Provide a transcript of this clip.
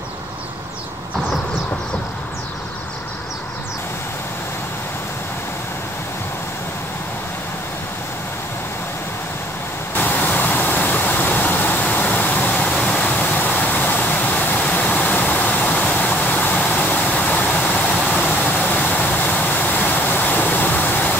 (no speech)